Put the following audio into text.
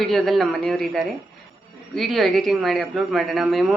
ವಿಡಿಯೋದಲ್ಲಿ ನಮ್ಮ ಮನೆಯವರು ಇದ್ದಾರೆ. ವಿಡಿಯೋ ಎಡಿಟಿಂಗ್ ಮಾಡಿ ಅಪ್ಲೋಡ್ ಮಾಡೋಣ. ಮೆಮೊ.